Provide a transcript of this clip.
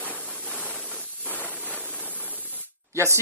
いや、